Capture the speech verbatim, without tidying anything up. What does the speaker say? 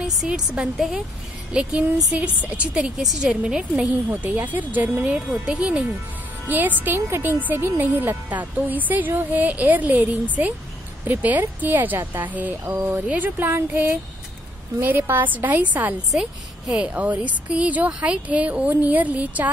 Seeds बनते हैं लेकिन सीड्स अच्छी तरीके से जर्मिनेट नहीं होते या फिर जर्मिनेट होते ही नहीं। ये स्टेम कटिंग से भी नहीं लगता, तो इसे जो है एयर लेयरिंग से प्रिपेयर किया जाता है। और ये जो प्लांट है मेरे पास ढाई साल से है और इसकी जो हाइट है वो नियरली चार।